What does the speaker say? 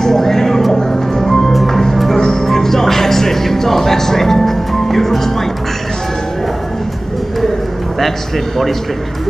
Walk, animal walk. Good. Hips down, back straight. Hips down, back straight. Neutral spine. Back straight, body straight.